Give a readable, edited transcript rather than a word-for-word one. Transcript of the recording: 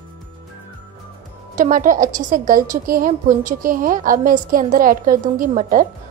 टमाटर अच्छे से गल चुके हैं, भुन चुके हैं। अब मैं इसके अंदर ऐड कर दूंगी मटर।